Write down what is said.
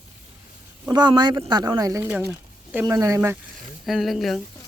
คุณพ่อเอาไม้ตัดเอาหน่อยเหลืองๆนะเต็มแล้วนะเห็นไหมนั่นเหลืองๆ